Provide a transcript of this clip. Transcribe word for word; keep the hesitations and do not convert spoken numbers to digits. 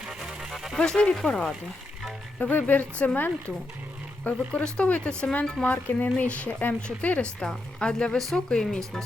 Важливі поради. Вибір цементу. Використовуйте цемент марки не нижче М чотириста, а для високої міцності.